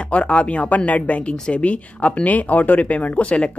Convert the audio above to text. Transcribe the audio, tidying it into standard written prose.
और आप यहाँ पर नेट बैंकिंग से भी अपने ऑटो रिपेमेंट को सेलेक्ट।